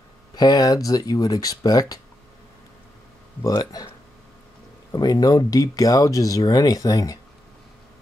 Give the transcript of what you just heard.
pads that you would expect, but I mean, no deep gouges or anything.